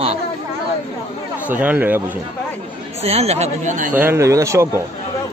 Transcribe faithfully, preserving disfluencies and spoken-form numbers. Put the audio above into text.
四千二也不行。四千二还不行，那四千二有点小高。